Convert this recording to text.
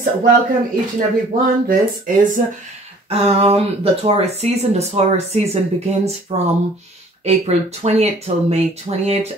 Welcome each and every one. This is the Taurus season. The Taurus season begins from April 20th till May 20th.